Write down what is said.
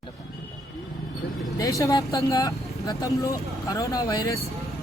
దేశవ్యాప్తంగా గతంలో corona virus